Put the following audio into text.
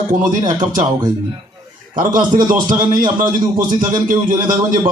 কোনোদিন এক কাপ চাও খাইনি, কারো কাছ থেকে 10 টাকা নেই। আপনারা যদি উপস্থিত থাকেন, কেউ জেনে থাকবেন যে।